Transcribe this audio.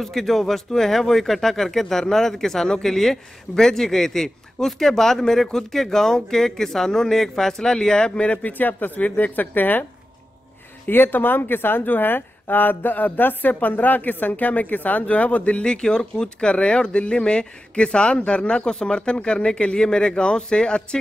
की जो वस्तुएं हैं वो इकट्ठा करके धरनारत किसानों के लिए भेजी गई थी। उसके बाद मेरे खुद के गांव के किसानों ने एक फैसला लिया है। मेरे पीछे आप तस्वीर देख सकते हैं, ये तमाम किसान जो हैं 10 से 15 की संख्या में किसान जो है वो दिल्ली की ओर कूच कर रहे हैं और दिल्ली में किसान धरना को समर्थन करने के लिए मेरे गांव से अच्छी।